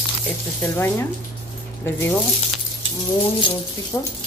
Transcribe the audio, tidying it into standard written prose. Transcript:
Este es el baño, les digo, muy rústico.